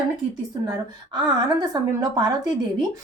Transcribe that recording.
కీర్తిస్తున్నారు. ఆ ఆనంద సమయంలో పార్వతీదేవి.